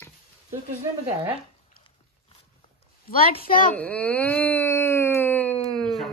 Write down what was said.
तो किसने बताया? व्हाट्सएप।